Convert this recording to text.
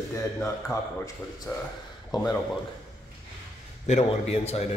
Dead, not cockroach, but it's a palmetto bug. They don't want to be inside.